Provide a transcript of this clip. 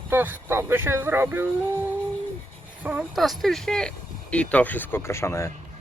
To by się zrobił fantastycznie. I to wszystko okraszane.